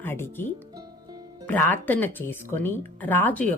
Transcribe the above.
అడిగి ప్రార్థన చేసుకొని రాజు.